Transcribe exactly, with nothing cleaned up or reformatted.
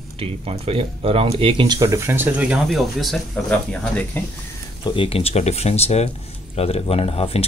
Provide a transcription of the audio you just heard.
T point five, around एक inch का difference है, जो यहाँ भी ऑब्वियस है। अगर आप यहाँ देखें तो एक इंच का डिफरेंस है, rather one and half inch.